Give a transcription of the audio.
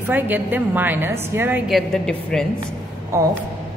If I get them minus, here I get the difference of